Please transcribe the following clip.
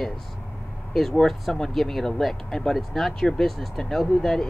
is worth someone giving it a lick. But it's not your business to know who that